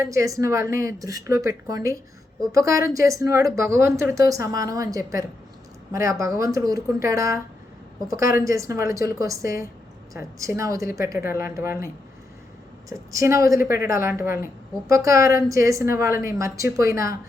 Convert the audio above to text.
చేసిన వాళ్ళని దృష్టిలో పెట్టుకోండి. ఉపకారం చేసిన వాడు భగవంతుడితో సమానం అని చెప్పారు. మరి ఆ భగవంతుడు ఊరుకుంటాడా? ఉపకారం చేసిన వాళ్ళ జోలికి వస్తే చచ్చినా వదిలిపెట్టడు అలాంటి వాళ్ళని, చచ్చినా వదిలిపెట్టడు అలాంటి వాళ్ళని. ఉపకారం చేసిన వాళ్ళని మర్చిపోయినా.